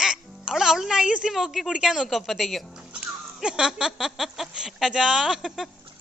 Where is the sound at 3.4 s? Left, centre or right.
Centre.